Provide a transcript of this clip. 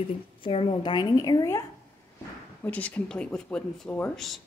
The formal dining area, which is complete with wooden floors.